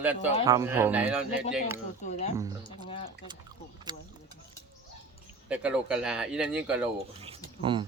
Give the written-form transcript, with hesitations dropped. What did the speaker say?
ทำผม ไหนเราเนี่ยเจ๊ง สวยๆ นะ แต่งหน้าแต่ผมสวย แต่กะโหลกกะลา อีนั่นยิ่งกะโหลก